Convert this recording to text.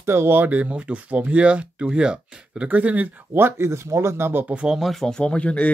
After a while, they move to from here to here. So the question is, what is the smallest number of performers from formation A